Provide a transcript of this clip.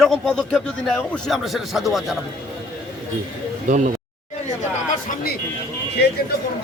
এরকম পদক্ষেপ যদি নেয়, অবশ্যই আমরা সেটা সাধুবাদ জানাবো। জি, ধন্যবাদ। আমার সামনে সে এজেন্টও।